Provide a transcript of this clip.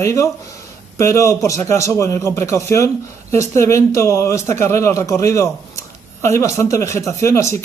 Ido, pero por si acaso, bueno, ir con precaución. Este evento, esta carrera, el recorrido, hay bastante vegetación, así.